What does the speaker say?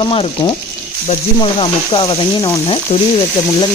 இருக்கும். பஜ்ஜி மிளகா முக்கா வதங்கினோடனே துருவி வச்ச முள்ளங்கி.